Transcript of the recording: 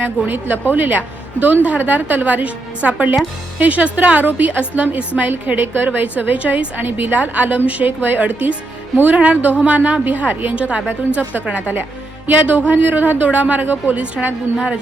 गोणीत लपवलेल्या दोन धारदार तलवारी सापडल्या. हे शस्त्र आरोपी अस्लम इस्माईल खेडेकर वय 44 आणि बिलाल आलम शेख वय 38, मूळ राहणार दोहमाना, बिहार यांच्या ताब्यातून जप्त करण्यात आल्या. या दोघांविरोधात दोडामार्ग पोलीस ठाण्यात गुन्हा.